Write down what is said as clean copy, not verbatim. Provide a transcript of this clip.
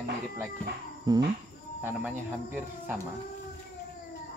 Mirip lagi. Tanamannya hampir sama.